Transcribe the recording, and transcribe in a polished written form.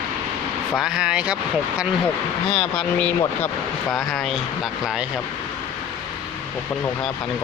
ฝาไฮครับ6,600 5,000มีหมดครับ ฝาไฮหลากหลายครับ6,600 5,000